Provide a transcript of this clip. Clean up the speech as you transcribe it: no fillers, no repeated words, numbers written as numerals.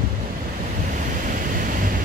(no speech)